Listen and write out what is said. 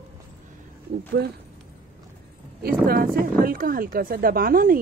ऊपर इस तरह से हल्का हल्का सा, दबाना नहीं।